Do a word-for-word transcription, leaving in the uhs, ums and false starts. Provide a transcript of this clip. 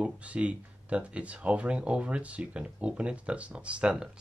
See that it's hovering over it, so you can open it. That's not standard.